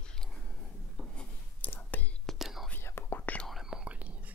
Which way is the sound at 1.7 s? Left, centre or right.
Left.